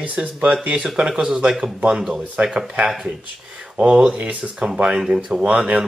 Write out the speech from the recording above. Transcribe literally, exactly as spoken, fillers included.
Asus, but the ASUS Pentecost is like a bundle. It's like a package. All Asus combined into one, and